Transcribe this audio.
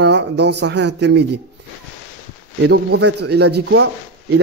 Dans Sahih al-Tirmidhi. Et donc le prophète, il a dit quoi?